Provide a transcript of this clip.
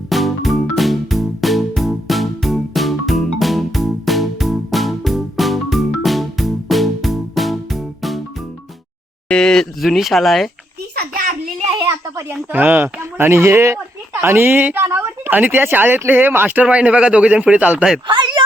हे जुनी शाळा आहे. ती सध्या आणलेली आहे आतापर्यंत. हा, आणि त्या शाळेतले हे मास्टर माइंड हे बघा, दोघे जण पुढे चालतायत.